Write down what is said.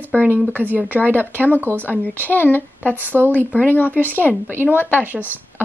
It's burning because you have dried up chemicals on your chin that's slowly burning off your skin. But you know what? That's just a